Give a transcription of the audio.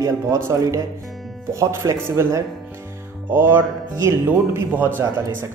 बहुत सॉलिड है, बहुत फ्लेक्सिबल है और ये लोड भी बहुत ज़्यादा ले सकता।